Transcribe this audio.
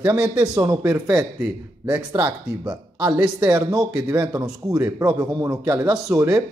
Ovviamente sono perfetti le XTRActive all'esterno, che diventano scure proprio come un occhiale da sole.